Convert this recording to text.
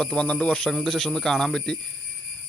10-12 വർഷങ്ങൾക്ക് ശേഷം ഒന്ന് കാണാൻ പറ്റി.